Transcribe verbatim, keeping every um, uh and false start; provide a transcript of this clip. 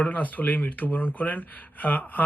ঘটনাস্থলেই মৃত্যুবরণ করেন।